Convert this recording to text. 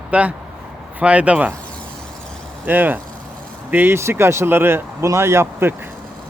Da fayda var. Evet. Değişik aşıları buna yaptık.